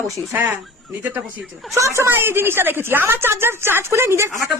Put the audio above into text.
বসিয়েছি। হ্যাঁ, নিজেরটা বসিয়েছো। সব সময় এই জিনিসটা দেখেছি, আমার চার্জার চার্জ খুলে নিজের আমারটা।